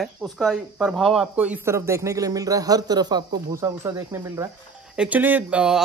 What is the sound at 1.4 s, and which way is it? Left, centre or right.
Speech, right.